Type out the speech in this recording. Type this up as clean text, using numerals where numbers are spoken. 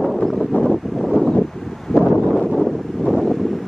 (no speech)